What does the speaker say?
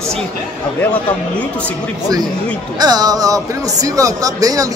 5. A vela tá muito segura e voando muito. É, a Primo 5 ela tá bem ali.